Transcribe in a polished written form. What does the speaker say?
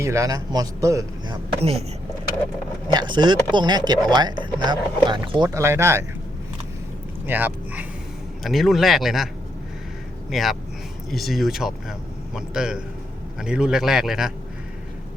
อยู่แล้วนะ Monster นะครับ นี่ เนี่ยซื้อพวกเนี้ยเก็บเอาไว้นะครับ อ่านโค้ดอะไรได้ เนี่ยครับ อันนี้รุ่นแรกเลยนะ นี่ครับ ECU Shop นะครับ Monster อันนี้รุ่นแรก ๆ เลยนะ